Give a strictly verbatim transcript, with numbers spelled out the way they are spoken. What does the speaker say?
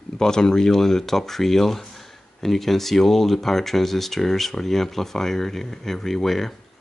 Bottom reel and the top reel, and you can see all the power transistors for the amplifier there everywhere.